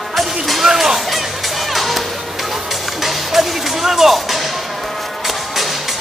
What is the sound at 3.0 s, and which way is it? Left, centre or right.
Music, centre.